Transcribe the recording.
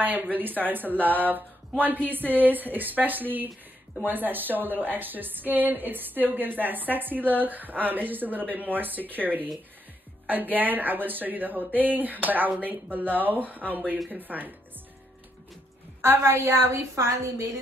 I am really starting to love one pieces, especially the ones that show a little extra skin. It still gives that sexy look. It's just a little bit more security. Again, I would show you the whole thing, but I will link below where you can find this. All right, y'all, we finally made it.